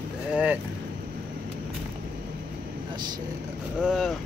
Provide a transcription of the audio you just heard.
That shit.